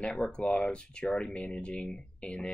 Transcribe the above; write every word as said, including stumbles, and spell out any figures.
Network logs, which you're already managing, and then